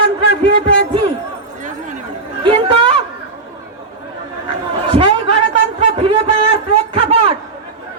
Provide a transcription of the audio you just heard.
ফিরে পেয়েছি, কিন্তু সেই গণতন্ত্র ফিরে পাওয়ার প্রেক্ষাপট।